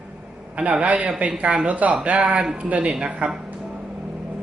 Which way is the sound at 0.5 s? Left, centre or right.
Right.